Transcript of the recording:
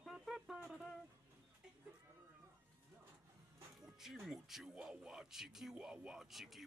Muchi muchi wawa chiki wawa chiki.